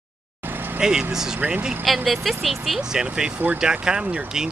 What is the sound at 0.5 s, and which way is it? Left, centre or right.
Vehicle, right.